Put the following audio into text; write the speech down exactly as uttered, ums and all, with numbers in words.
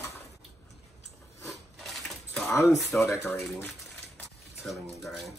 So I'm still decorating, telling you guys.